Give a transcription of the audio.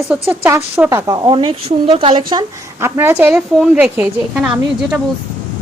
হচ্ছে 400 টাকা। অনেক সুন্দর কালেকশন। আপনারা চাইলে ফোন রেখে, যে এখানে আমি যেটা বলছি।